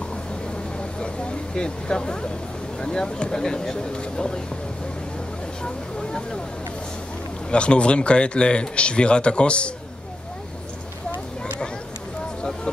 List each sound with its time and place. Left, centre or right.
0.9 s vehicle: centre
2.8 s speech: centre
7.5 s speech: left